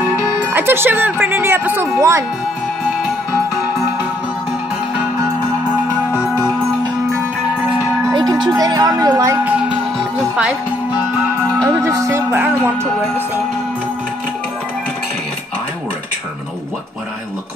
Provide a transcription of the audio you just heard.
I took Shiva Infinity episode 1. You can choose any armor you like. Episode 5. I was the same, but I don't want to wear the same. Okay, if I were a terminal, what would I look